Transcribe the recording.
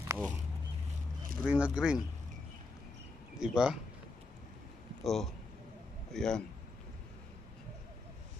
Oh. Green na green. Diba? Oh. Ayan.